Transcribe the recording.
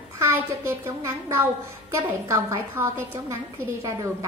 Thay cho kem chống nắng đâu. Các bạn cần phải thoa kem chống nắng khi đi ra đường.